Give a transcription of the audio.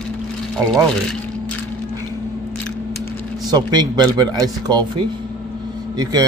I love it. So Pink Velvet iced coffee. You can.